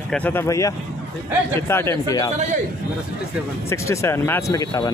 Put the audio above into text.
कैसा था भैया? कितना अटेम्प्ट किया आप? मेरा 67। 67। मैथ्स में कितना बना?